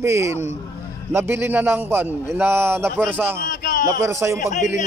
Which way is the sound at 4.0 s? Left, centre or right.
Centre.